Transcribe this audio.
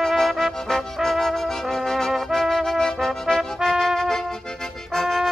(no speech)